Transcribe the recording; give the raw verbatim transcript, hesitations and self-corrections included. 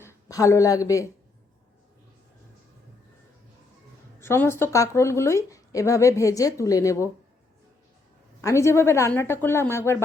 ভালো লাগবে। সমস্ত কাঁকরোলগুলোই এভাবে ভেজে তুলে নেব। আমি যেভাবে রান্নাটা করলাম একবার।